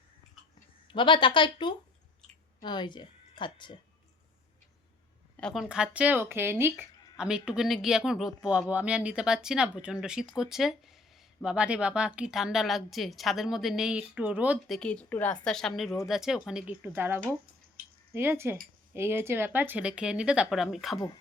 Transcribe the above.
বাবা তাকা একটু, ওই যে খাচ্ছে, এখন খাচ্ছে, ও খেয়ে নিক। আমি একটুখানি গিয়ে এখন রোদ পোয়াবো, আমি আর নিতে পারছি না, প্রচণ্ড শীত করছে। বাবা রে বাবা, কি ঠান্ডা লাগছে। ছাদের মধ্যে নেই একটু রোদ, দেখি একটু রাস্তার সামনে রোদ আছে, ওখানে গিয়ে একটু দাঁড়াবো, ঠিক আছে? এই হচ্ছে ব্যাপার। ছেলে খেয়ে নিলে তারপর আমি খাবো।